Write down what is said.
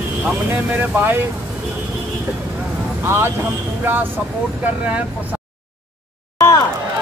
हमने मेरे भाई आज हम पूरा सपोर्ट कर रहे हैं।